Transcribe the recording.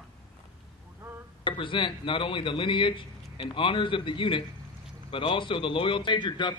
Represent not only the lineage and honors of the unit, but also the loyalty. Major Duffy.